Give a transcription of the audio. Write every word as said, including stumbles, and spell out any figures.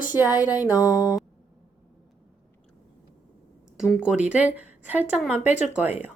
시 아이라이너. 눈꼬리를 살짝만 빼줄 거예요.